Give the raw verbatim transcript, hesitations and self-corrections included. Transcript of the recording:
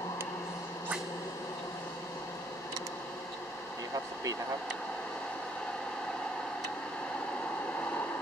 นี่ครับ speed นะครับ